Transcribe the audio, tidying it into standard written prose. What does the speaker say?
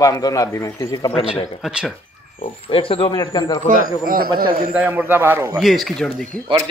बांध दो नाभि में किसी कपड़े में लेकर। अच्छा। 1 से 2 मिनट के अंदर खुदा के हुक्म से बच्चा जिंदा या मुर्दा बाहर होगा। ये इसकी जड़ देखिए। और।